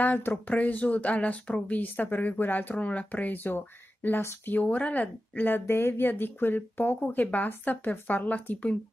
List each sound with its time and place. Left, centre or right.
0.0 s speech: left
4.6 s speech: centre